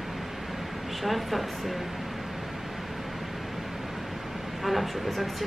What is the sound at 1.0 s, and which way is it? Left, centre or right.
Speech, centre.